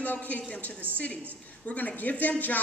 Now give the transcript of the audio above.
Relocate them to the cities. We're going to give them jobs.